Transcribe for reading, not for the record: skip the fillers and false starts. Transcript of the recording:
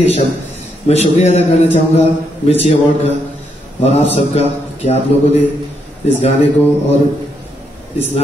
शब्द। मैं शुक्रिया अदा करना चाहूँगा मिर्ची अवार्ड का और आप सबका कि आप लोगों ने इस गाने को और इस।